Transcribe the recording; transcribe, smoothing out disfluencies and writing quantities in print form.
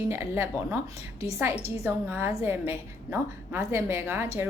နဲ့အလတ်ပေါ့နော်။ဒီ size အကြီးဆုံး50မဲနော်50မဲကကျ